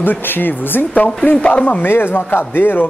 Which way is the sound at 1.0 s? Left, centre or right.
Left.